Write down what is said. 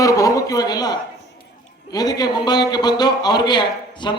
ಬಹುಮುಖ್ಯವಾಗೆಲ್ಲ ವೇದಿಕೆ ಮುಂಭಾಗಕ್ಕೆ ಬಂದು ಅವ್ರಿಗೆ.